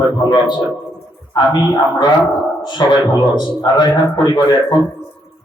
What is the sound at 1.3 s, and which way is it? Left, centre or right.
A man's voice, left.